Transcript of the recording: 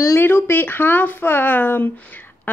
Little bit, half.